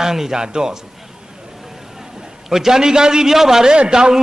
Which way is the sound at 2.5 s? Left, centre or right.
Centre.